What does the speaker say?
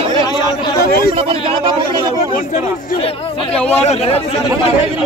අපි අවවාද කරා.